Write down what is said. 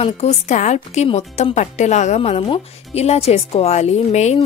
మనకు స్కాల్ప్కి మొత్తం పట్టేలాగా మనము ఇలా చేసుకోవాలి. మెయిన్.